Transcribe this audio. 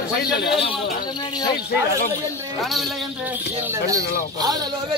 காணவில்லை என்று.